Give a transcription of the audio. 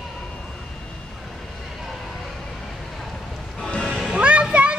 Come on,